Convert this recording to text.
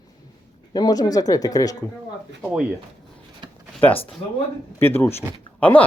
Ми можемо закрити кришку. Або є. Тест. Заводити? Підручний. А на!